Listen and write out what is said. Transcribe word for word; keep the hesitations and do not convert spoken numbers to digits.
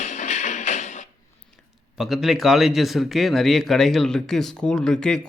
பக்கத்துலேயே காலேஜஸ் இருக்குது, நிறைய கடைகள் இருக்குது, ஸ்கூல் இருக்குது.